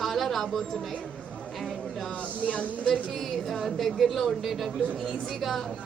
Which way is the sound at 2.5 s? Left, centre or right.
Left.